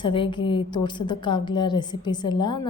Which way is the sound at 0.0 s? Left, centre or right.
Centre.